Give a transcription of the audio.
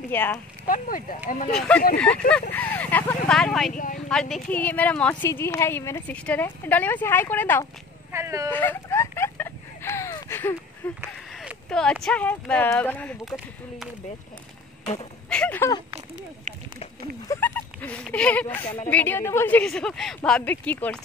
ইয়া। কোন বইটা মানে? এখন বার হয়নি। और देखिए, ये मेरा मौसी जी है, ये मेरा सिस्टर है। ডলি মাসি, হাই করে দাও। হ্যালো। तो अच्छा है। বুকে তুলি বেস্ট। ভিডিওতে বলছে কিছু ভাববে কি করছে।